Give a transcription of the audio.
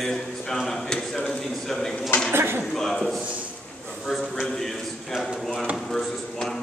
Is found on page 1771 in your Bibles, from 1 Corinthians chapter 1, verses 1.